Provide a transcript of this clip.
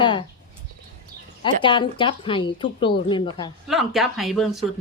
อาจารย์จับให้ทุกตัวแม่นบ่ค่ะ ลองจับให้เบิ่งสุด